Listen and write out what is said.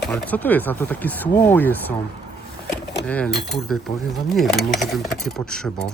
Ale co to jest? A to takie słoje są. No kurde, powiem wam, nie wiem, może bym takie potrzebował.